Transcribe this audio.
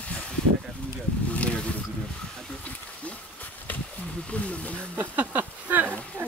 Das ist mega gutes Video.